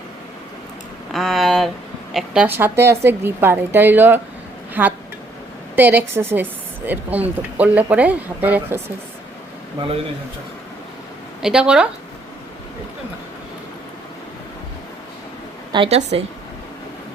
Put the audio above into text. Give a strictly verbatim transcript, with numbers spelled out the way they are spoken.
আর একটা সাথে আছে গ্রিপার, এটা হইলো হাতের এক্সারসাইজ, এরকম করলে পরে হাতের এক্সারসাইজ। ভালো জিনিস আনছো। এটা করো। এটা না। টাইট আছে।